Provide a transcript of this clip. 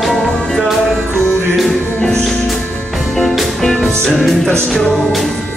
Okkar kúrir hús sem myndar skjól.